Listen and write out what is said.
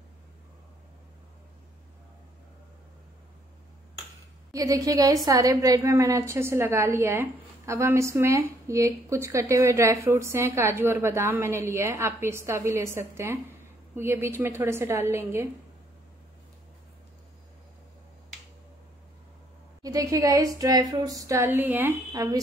ये देखिए गाइस, सारे ब्रेड में मैंने अच्छे से लगा लिया है। अब हम इसमें ये कुछ कटे हुए ड्राई फ्रूट्स हैं, काजू और बादाम मैंने लिया है, आप पिस्ता भी ले सकते हैं, ये बीच में थोड़े से डाल लेंगे। ये देखिए guys, dry fruits डाल लिए हैं। अब